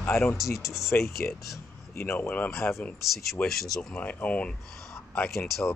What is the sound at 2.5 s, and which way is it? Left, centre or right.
Speech, left.